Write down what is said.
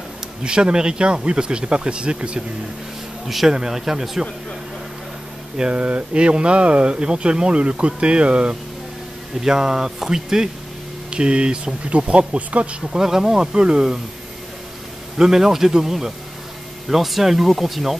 Du chêne américain, oui, parce que je n'ai pas précisé que c'est du chêne américain, bien sûr. Et on a éventuellement le côté eh bien, fruité, qui sont plutôt propres au scotch. Donc on a vraiment un peu le mélange des deux mondes, l'ancien et le nouveau continent.